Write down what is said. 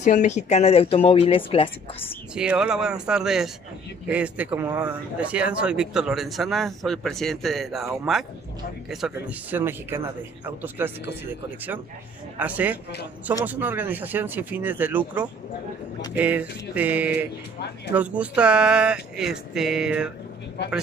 Mexicana de Automóviles Clásicos. Sí, hola, buenas tardes. Como decían, soy Víctor Lorenzana, soy presidente de la OMAC, que es Organización Mexicana de Autos Clásicos y de Colección, AC. Somos una organización sin fines de lucro. Nos gusta